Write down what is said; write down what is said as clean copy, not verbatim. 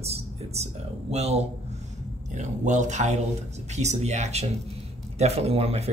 It's well, you know, well titled. It's a piece of the action. Definitely one of my favorite.